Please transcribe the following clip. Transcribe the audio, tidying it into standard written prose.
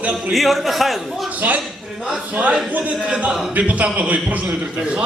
Ігор Михайлович. Хай буде 13. Депутат Багой, прошу не кричати.